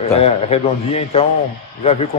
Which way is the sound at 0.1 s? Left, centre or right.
Centre.